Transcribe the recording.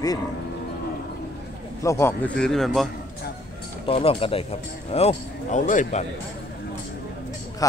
นี่ เราฮ้องซื่อๆ นี่แม่นบ่ ครับ ต่อรองกันได้ครับ เอาเลยบัดนี้ ค่